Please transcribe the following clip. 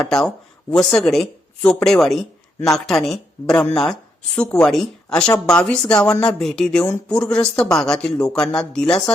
खटाव, वसगडे, चोपडेवाडी, नागठाणे, ब्रह्मनाळ, सुकवाडी अशा 22 गावांना भेटी देऊन पूरग्रस्त भागातील लोकांना दिलासा.